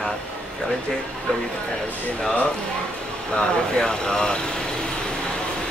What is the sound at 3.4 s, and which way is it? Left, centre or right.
Speech, centre.